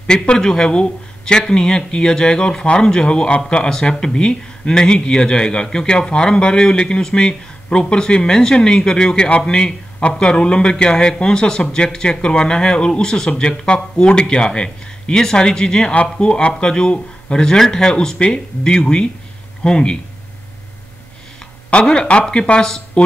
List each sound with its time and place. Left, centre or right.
0.0 s speech: centre
21.8 s speech: left